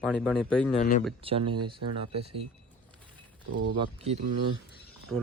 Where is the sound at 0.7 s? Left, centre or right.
Left.